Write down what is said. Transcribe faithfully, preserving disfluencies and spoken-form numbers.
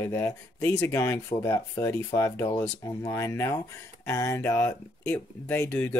There. These are going for about thirty-five dollars online now, and uh, it they do go.